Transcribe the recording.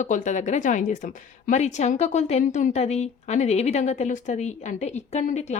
కొలత దగ్గర జాయిన్ చేస్తాం. మరి చంక కొలత ఎంత ఉంటుంది అనేది ఏ విధంగా తెలుస్తుంది అంటే ఇక్కడ నుండి.